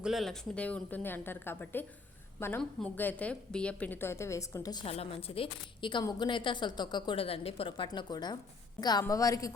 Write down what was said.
ముగ్గులో లక్ష్మీదేవి ఉంటుంది అంటారు కాబట్టి మనం ముగ్గు అయితే బియ్య పిండితో అయితే వేసుకుంటే చాలా మంచిది. ఇక ముగ్గునైతే అసలు తొక్కకూడదండి పొరపాటున కూడా. ఇంకా అమ్మవారికి.